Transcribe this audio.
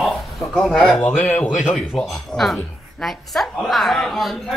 刚才我跟小雨说啊，嗯，来，3、2、1。